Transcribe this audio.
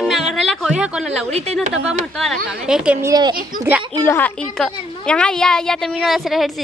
Me agarré la cobija con la Laurita y nos tapamos toda la cabeza. Es que mire, ya terminó de hacer ejercicio.